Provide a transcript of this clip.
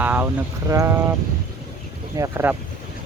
าวนะครับ เนี่ยครับ